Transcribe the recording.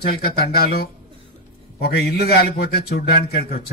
చెల్క తండాలో ఒక ఇల్లు కాలిపోతే చూడ్డానికి ఇక్కడికి వచ్చాను.